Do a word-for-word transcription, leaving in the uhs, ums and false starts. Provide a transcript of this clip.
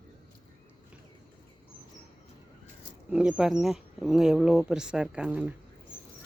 இங்கே பாருங்கள், இவங்க எவ்வளோ பெருசாக இருக்காங்கன்னு.